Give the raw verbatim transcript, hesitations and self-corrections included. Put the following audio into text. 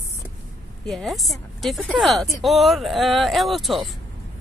Yes. Difficult or uh, a lot of.